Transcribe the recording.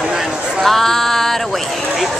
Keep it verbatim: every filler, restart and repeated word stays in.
A lot of waiting.